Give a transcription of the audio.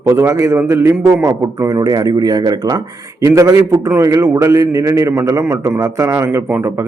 பொதுவாக இது வந்து லிம்போமா புற்றுநோயினுடைய அறிகுறியாக இருக்கலாம். இந்த வகை புற்றுநோய்கள் உடலில் நிணநீர் மண்டலம் மற்றும் இரத்த நாளங்கள் போன்ற